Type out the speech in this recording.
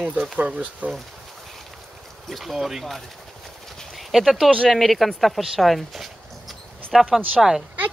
Qua questo oring. Это тоже American Staffordshire. Staffordshire.